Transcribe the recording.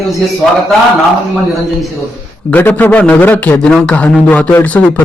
ನ್ಯೂಸ್ಗೆ ಸ್ವಾಗತ. ನಾನು ನಿಮ್ಮ ನಿರಂಜನ್ ಶಿರೋಜ್. ಘಟಪ್ರಭಾ ನಗರಕ್ಕೆ ದಿನಾಂಕ 11/10/2020.